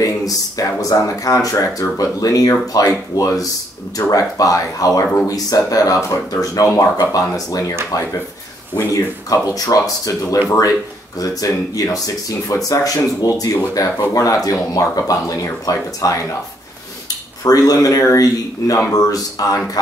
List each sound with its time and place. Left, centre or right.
0.0 s speech: left
17.4 s speech: left